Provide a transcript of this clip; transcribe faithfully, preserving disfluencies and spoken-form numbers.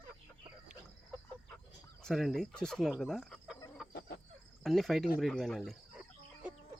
సరే అండి, చూసుకున్నారు కదా, అన్ని ఫైటింగ్ బ్రీడ్ వేనండి.